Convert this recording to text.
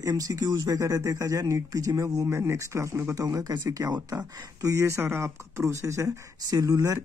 MCQs वगैरह देखा जाए नीट पीजी में, वो मैं नेक्स्ट क्लास में बताऊंगा कैसे क्या होता है। तो ये सारा आपका प्रोसेस है सेलुलर।